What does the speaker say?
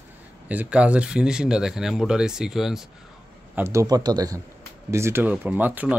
এই যে কাজের ফিনিশিংটা দেখেন, এমব্রয়ডারি সিকোয়েন্স, আর দোপাট্টা দেখেন ডিজিটালের উপর, মাত্র।